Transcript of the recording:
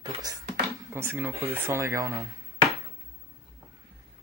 Tô conseguindo uma posição legal, não.